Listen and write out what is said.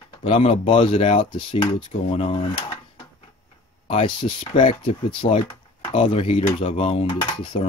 But I'm going to buzz it out to see what's going on. I suspect if it's like other heaters I've owned, it's the